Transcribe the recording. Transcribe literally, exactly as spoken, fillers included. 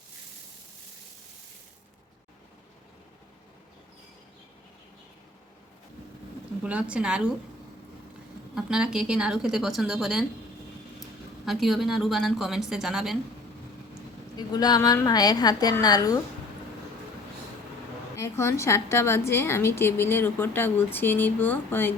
এগুলো হচ্ছে নাড়ু। আপনারা কে কে নাড়ু খেতে পছন্দ করেন আর কীভাবে নাড়ু বানান কমেন্টসে জানাবেন। এগুলো আমার মায়ের হাতের নাড়ু। এখন সাতটা বাজে, আমি টেবিলের উপরটা গুছিয়ে নিব। কয়েক।